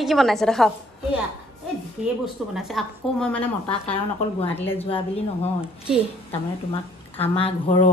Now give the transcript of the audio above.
কি কি বনাইছে দেখাওক। এয়া এই ঢেৰ বস্তু বনাইছে। আকৌ মই মানে মতাৰ কাৰণ অকল গুৱাহাটীলৈ যোৱা বুলি নহয়। কি? তাৰমানে তোমাক আমাৰ ঘৰৰ।